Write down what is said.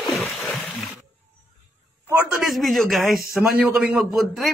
For today's video guys, samahan niyo kaming mag-food trip.